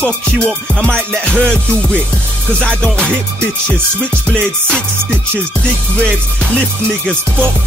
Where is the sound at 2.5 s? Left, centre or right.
Centre.